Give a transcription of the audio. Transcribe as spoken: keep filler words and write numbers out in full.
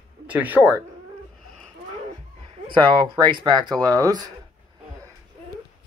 Too short. So, race back to Lowe's.